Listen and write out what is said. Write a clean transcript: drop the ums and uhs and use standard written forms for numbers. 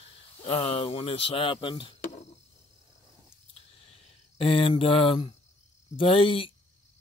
When this happened. And they